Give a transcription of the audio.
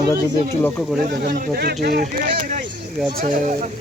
আমরা যদি একটু লক্ষ্য করি, দেখেন প্রতিটি গাছে।